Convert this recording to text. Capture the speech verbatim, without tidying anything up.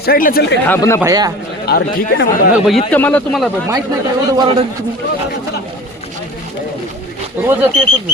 साईडला चल. हा पण भैया. अरे ठीक आहे ना. मग मग इतकं मला तुम्हाला माहित नाही का? एवढं वरड तुम्ही रोज तेच.